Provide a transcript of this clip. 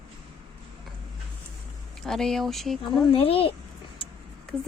Araya o şeyi koy. Ama nereye? Kızım.